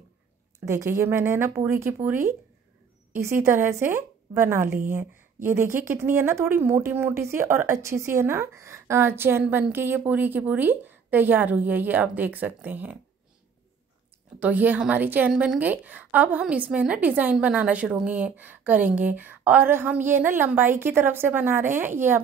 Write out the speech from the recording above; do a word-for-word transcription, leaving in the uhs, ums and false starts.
देखिए ये मैंने ना पूरी की पूरी इसी तरह से बना ली है। ये देखिए कितनी है ना थोड़ी मोटी मोटी सी और अच्छी सी है ना चैन बन के ये पूरी की पूरी तैयार हुई है, ये आप देख सकते हैं। तो ये हमारी चैन बन गई। अब हम इसमें ना डिज़ाइन बनाना शुरू करेंगे और हम ये ना लंबाई की तरफ से बना रहे हैं। ये आप।